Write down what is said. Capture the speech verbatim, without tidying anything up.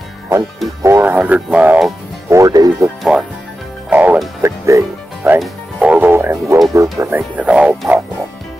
twenty-four hundred miles, four days of fun, all in six days. Thanks, Orville and Wilbur, for making it all possible.